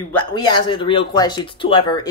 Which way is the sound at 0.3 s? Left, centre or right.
Centre.